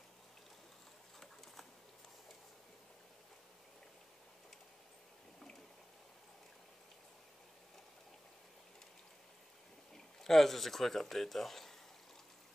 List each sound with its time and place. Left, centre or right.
9.9 s speech: centre